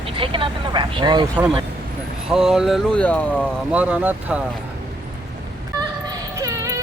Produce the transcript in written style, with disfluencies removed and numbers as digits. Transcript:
Be taken up in the rapture. 아유, 사람. 할렐루야, 마라나타.